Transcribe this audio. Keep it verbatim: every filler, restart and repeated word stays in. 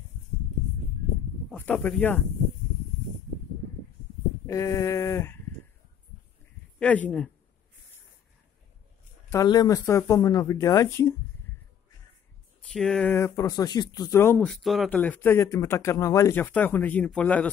Αυτά, παιδιά. Ε, έγινε. Τα λέμε στο επόμενο βιντεάκι. Και προσοχή στους δρόμους τώρα τελευταία, γιατί με τα καρναβάλια και αυτά έχουν γίνει πολλά εδώ.